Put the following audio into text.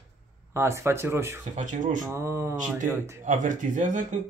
A, se face roșu. Se face roșu. Și te avertizează că